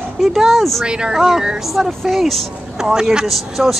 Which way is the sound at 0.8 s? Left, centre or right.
Centre.